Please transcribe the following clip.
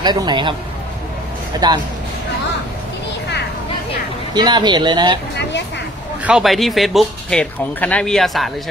ได้ตรงไหนครับ อาจารย์ อ๋อ ที่นี่ค่ะ ที่หน้าเพจเลยนะฮะ คณะวิทยาศาสตร์ เข้าไปที่ Facebook เพจของคณะวิทยาศาสตร์เลยใช่